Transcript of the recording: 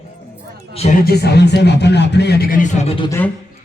शरदजी सावंत साहेब, आपण आपले या ठिकाणी स्वागत होते.